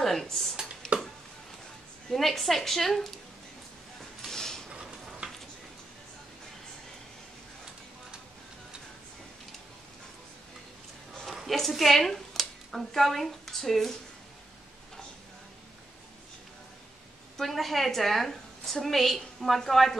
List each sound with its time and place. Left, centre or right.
0.0 s a woman's voice: centre
0.9 s a sound: right
2.0 s a woman's voice: centre
4.3 s a sound: centre
11.3 s speech: centre
17.4 s a woman's voice: centre